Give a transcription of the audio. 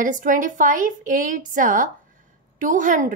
That is 25 eights are 200.